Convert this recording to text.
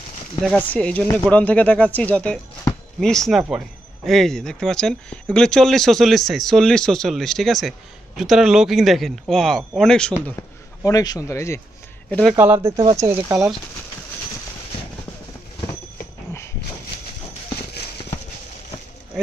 দেখাচ্ছি, এই জন্য গোডাউন থেকে দেখাচ্ছি যাতে মিস না পড়ে। এই যে দেখতে পাচ্ছেন, এগুলো 40-46 সাইজ, 40-46, ঠিক আছে। জুতার লুকিং দেখেন, ওয়াও, অনেক সুন্দর, অনেক সুন্দর। এই যে এটার কালার দেখতে পাচ্ছেন, এই যে কালার।